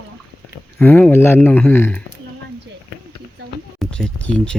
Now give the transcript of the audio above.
Ua laj noj. Ntses ci ntses.